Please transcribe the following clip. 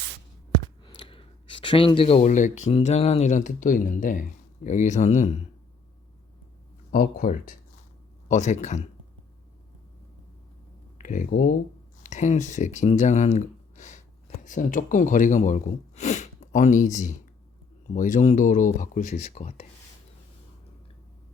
Strained가 원래 긴장한이란 뜻도 있는데 여기서는 awkward, 어색한, 그리고 tense, 긴장한, tense는 조금 거리가 멀고 uneasy 뭐 이 정도로 바꿀 수 있을 것 같아요.